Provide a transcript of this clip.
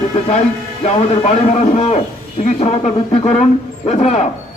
দিতে চাই যে আমাদের বাড়ি ভাড়া সহ চিকিৎসা ভাতা বৃদ্ধি করুন। এছাড়া।